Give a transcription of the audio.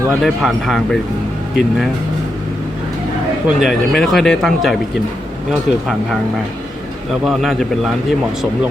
ว่าได้ผ่านทางไปกินนะ ส่วนใหญ่จะไม่ค่อยได้ตั้งใจไปกินก็คือผ่านทางมา แล้วก็น่าจะเป็นร้านที่เหมาะสมลง